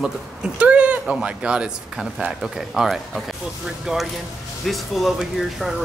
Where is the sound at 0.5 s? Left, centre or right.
Right.